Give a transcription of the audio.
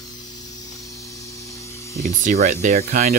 You can see right there, kind